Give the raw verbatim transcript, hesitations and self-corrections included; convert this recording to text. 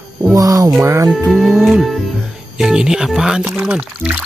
Wow, mantul. Yang ini apaan teman-teman?